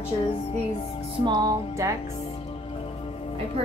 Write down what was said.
Which is these small decks. I